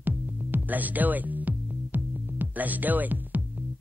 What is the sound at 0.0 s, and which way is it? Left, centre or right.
Music, right.